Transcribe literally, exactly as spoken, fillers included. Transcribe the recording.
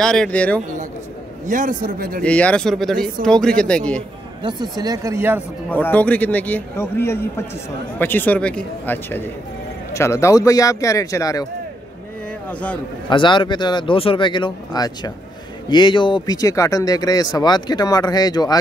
क्या रेट दे रहे हो? ग्यारह सौ रुपये। ये ग्यारह सौ रुपये धड़ी। टोकरी कितने की है? दस सौ से लेकर ग्यारह सौ। और टोकरी कितने की है? टोकरी है जी पच्चीस सौ। पच्चीस सौ रुपये की। अच्छा जी, चलो दाऊद भाई आप क्या रेट चला रहे हो? मैं हज़ार रुपये। हज़ार रुपये तो दो सौ रुपये किलो। अच्छा, ये जो पीछे कार्टन देख रहे हैं सवाद के टमाटर हैं जो।